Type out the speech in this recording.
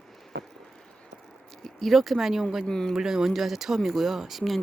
이렇게 많이 온 건 물론 원주 와서 처음이고요. 10년.